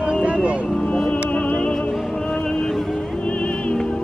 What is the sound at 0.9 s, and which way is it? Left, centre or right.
Music, left.